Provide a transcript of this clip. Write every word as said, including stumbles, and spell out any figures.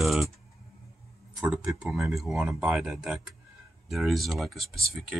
Uh, for the people maybe who wanna buy that deck, there is a, like a specification.